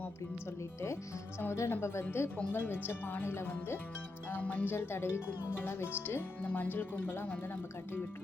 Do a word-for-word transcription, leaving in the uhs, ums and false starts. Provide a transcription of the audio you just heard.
அப்படின்னு சொல்லிட்டு. ஸோ முதல்ல நம்ம வந்து பொங்கல் வச்ச பானையில் வந்து மஞ்சள் தடவி குங்குமம்லாம் வச்சுட்டு அந்த மஞ்சள் கொம்பெல்லாம் வந்து நம்ம கட்டி விட்டுருவோம்.